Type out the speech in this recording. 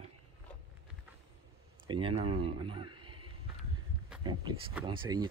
Ganyan ang ano, flex ko lang sa inyo.